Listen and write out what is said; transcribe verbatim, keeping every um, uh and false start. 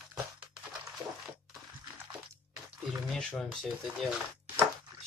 Перемешиваем все это дело.